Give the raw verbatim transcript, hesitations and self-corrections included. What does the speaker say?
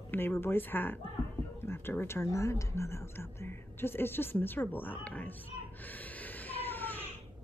Neighbor boy's hat. I have to return that. Didn't know that was out there. Just, it's just miserable out, guys.